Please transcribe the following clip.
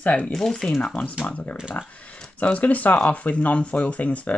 So you've all seen that one, so I might as well get rid of that. So I was going to start off with non-foil things first.